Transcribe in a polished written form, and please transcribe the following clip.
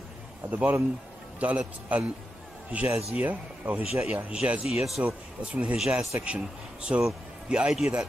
At the bottom, Dalat al-Hijaziyah, or Hijaziyah, so that's from the Hijaz section. So the idea that